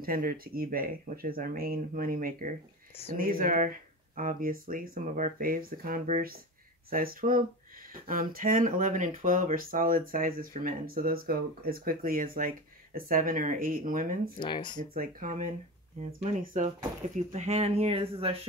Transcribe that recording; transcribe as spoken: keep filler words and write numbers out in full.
Contender to eBay, which is our main moneymaker. And these are obviously some of our faves, the Converse size twelve. Um, ten, eleven, and twelve are solid sizes for men. So those go as quickly as like a seven or eight in women's. Nice. It's like common and it's money. So if you pan here, this is our